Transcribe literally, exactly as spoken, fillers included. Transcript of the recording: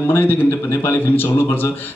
मनाइदिएको Nepali film चल्नुपर्छ।